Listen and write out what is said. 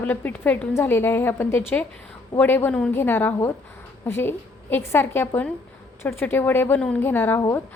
आपलं पीठ फेटून झालेलं आहे. आपण त्याचे वडे बनवून घेणार आहोत. असे एकसारखे आपण छोटे छोटे वडे बनवून घेणार आहोत.